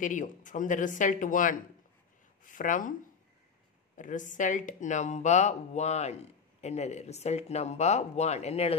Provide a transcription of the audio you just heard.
தெரியும். From the result one, from result number one, என்னது? Result number one என்ன எழுத?